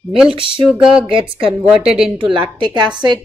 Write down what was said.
Milk sugar gets converted into lactic acid.